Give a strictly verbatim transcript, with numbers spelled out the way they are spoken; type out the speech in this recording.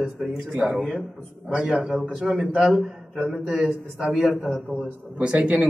Experiencias Claro. también. Pues, vaya, la educación ambiental realmente es, está abierta a todo esto, ¿no? Pues ahí tienen.